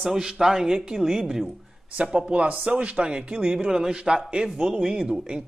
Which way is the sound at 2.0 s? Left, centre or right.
Right.